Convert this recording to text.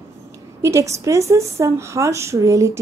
It expresses some harsh reality.